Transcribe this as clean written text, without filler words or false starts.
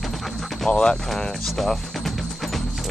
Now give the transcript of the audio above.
all that kind of stuff.